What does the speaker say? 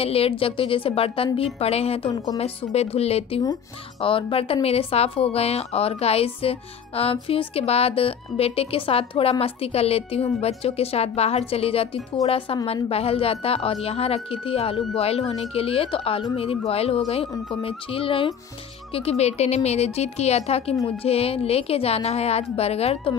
Late जगती हूँ, जैसे बर्तन भी पड़े हैं तो उनको मैं सुबह धुल लेती हूँ और बर्तन मेरे साफ़ हो गए हैं। और गाइस फिर उसके बाद बेटे के साथ थोड़ा मस्ती कर लेती हूँ, बच्चों के साथ बाहर चली जाती हूँ, थोड़ा सा मन बहल जाता। और यहाँ रखी थी आलू बॉयल होने के लिए, तो आलू मेरी बॉयल हो गई, उनको मैं छील रही हूँ क्योंकि बेटे ने मेरे जिद किया था कि मुझे लेके जाना है आज बर्गर, तो।